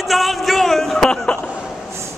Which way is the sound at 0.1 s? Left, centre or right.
Centre.